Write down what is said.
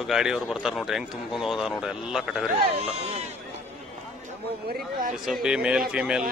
ಗಾಡಿ ಅವ್ರು ಬರ್ತಾರೆ ನೋಡ್ರಿ, ಹೆಂಗ್ ತುಂಬ್ಕೊಂಡು ಹೋದ ನೋಡ್ರಿ. ಎಲ್ಲ ಕೆಟಗರಿ ಎಲ್ಲ SFB male female.